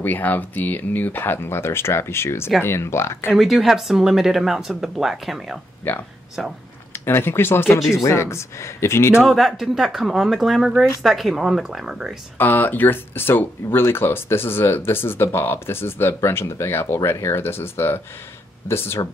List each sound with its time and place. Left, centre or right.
0.0 s speech: left
3.3 s speech: centre
6.9 s speech: left
9.2 s speech: centre
12.4 s speech: left